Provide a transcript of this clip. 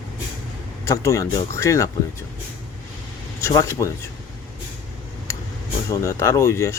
작동이 안 돼서 큰일 날 뻔했죠. 처박힐 뻔했죠. 그래서 내가 따로 이제.